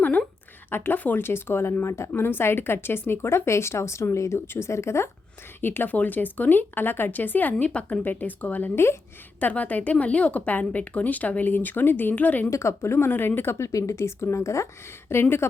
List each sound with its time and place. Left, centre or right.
0.0 s a sound: left
0.7 s speech: left
1.2 s a woman's voice: left
5.5 s speech: left
12.5 s a woman's voice: left
15.1 s a woman's voice: left